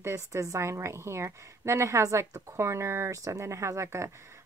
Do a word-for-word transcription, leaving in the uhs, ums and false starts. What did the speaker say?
This design right here. And then it has like the corners, and then it has like a